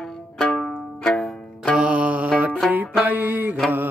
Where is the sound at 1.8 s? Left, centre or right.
Right.